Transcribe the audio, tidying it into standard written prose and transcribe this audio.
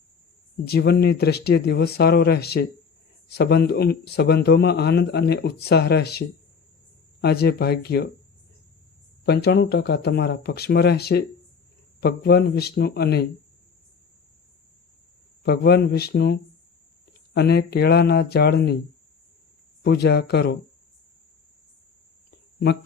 જીવનની દ્રષ્ટિએ દિવસ સારો રહેશે. સંબંધોમાં આનંદ અને ઉત્સાહ રહેશે. આજે ભાગ્ય 95% તમારા પક્ષમાં રહેશે. ભગવાન વિષ્ણુ અને કેળાના ઝાડની પૂજા કરો.